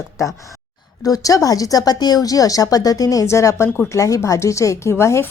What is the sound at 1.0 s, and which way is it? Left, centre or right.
A woman's voice, left.